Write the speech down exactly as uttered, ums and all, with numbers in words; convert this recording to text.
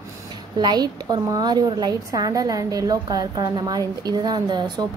Light ஒரு மாதிரி ஒரு light sandal and yellow colour கலந்த மாதிரி இந்த இதுதான் அந்த சோப்.